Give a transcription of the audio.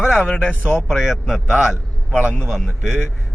അവരവരുടെ സ്വപ്രയത്നത്താൽ വളർന്നു വന്നിട്ട്.